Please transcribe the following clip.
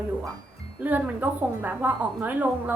อยู่อะเลือดมันก็คงแบบว่าออกน้อยลง